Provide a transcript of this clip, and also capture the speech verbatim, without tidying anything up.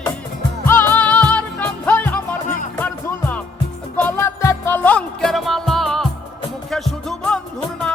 আর কান্ধায় আমার ভিক্ষার ঝুলা, গলাতে কলঙ্কের মালা, মুখে শুধু বন্ধুর নাম।